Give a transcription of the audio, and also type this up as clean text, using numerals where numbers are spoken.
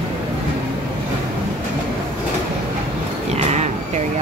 Yeah, teriyaki.